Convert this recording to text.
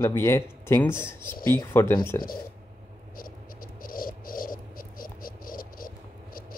मतलब ये things speak for themselves.